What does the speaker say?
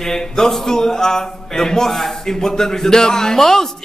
Those two are the most important reason The why most.